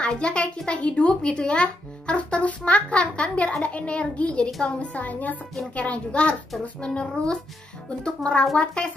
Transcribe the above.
Aja kayak kita hidup gitu ya, harus terus makan kan biar ada energi. Jadi kalau misalnya skincarean juga harus terus menerus untuk merawat kayak.